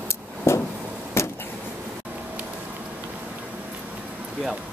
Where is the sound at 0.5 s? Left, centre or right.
Left.